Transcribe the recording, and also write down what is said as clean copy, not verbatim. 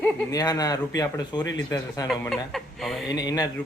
નેહાના રૂપિયા આપણે ચોરી લીધા છે સાના મના. હવે એના જ.